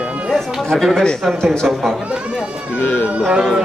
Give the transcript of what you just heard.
Have you missed something so far?